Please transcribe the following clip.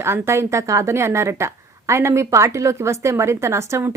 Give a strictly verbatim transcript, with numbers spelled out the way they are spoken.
అంతా ఇంతా కాదని అన్నారట. ఆయన మీ పార్టీలోకి వస్తే మరింత నష్టం ఉంటుంది.